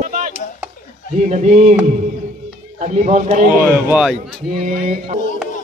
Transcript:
जी नदीम अगली बॉल करेंगे। वाइट। ये।